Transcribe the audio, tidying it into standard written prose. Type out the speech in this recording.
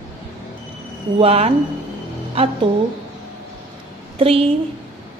1, 2, 3.